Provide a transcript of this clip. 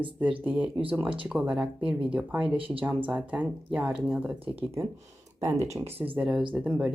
Diye yüzüm açık olarak bir video paylaşacağım zaten yarın ya da öteki gün. Ben de çünkü sizleri özledim. Böyle.